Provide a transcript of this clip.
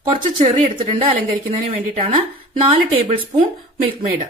കുറച്ച് ചെറി എടുത്തിട്ടുണ്ട് അലങ്കരിക്കുന്നതിന് വേണ്ടിയിട്ടാണ്. 4 table spoon milk made.